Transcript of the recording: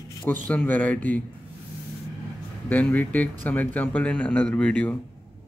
Question variety. Then we take some example in another video.